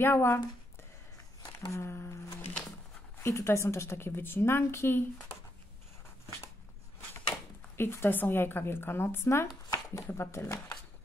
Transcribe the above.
Biała. I tutaj są też takie wycinanki. I tutaj są jajka wielkanocne. I chyba tyle.